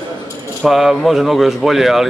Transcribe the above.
Pa može mnogo još bolje, ali